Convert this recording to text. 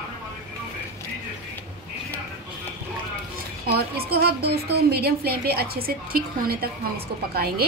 और इसको हम दोस्तों मीडियम फ्लेम पे अच्छे से थिक होने तक हम इसको पकाएंगे।